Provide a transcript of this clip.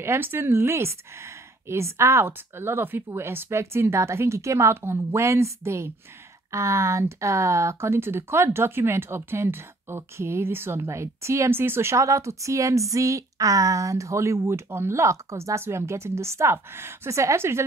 Epstein list is out. A lot of people were expecting that. I think it came out on Wednesday. And according to the court document obtained, okay, this one by TMZ. So shout out to TMZ and Hollywood Unlocked, because that's where I'm getting the stuff. So it said Epstein.